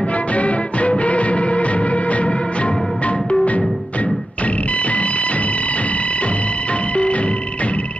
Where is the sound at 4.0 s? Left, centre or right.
Left.